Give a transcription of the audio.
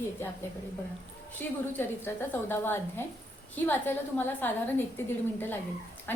येते आपल्याकडे बघा, श्री गुरुचरित्राचा 14वा अध्याय. ही वाचायला तुम्हाला साधारण 1 ते 1.5 मिनिटं लागेल. आणि